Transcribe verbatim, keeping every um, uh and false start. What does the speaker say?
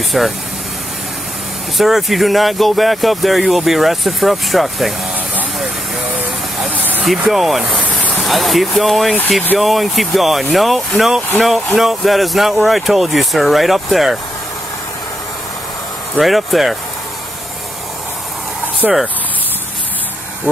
Sir. Sir, if you do not go back up there, you will be arrested for obstructing. God, I'm ready to go. I don't Keep going. Keep going, keep going, keep going. No, no, no, no. That is not where I told you, sir. Right up there. Right up there. Sir.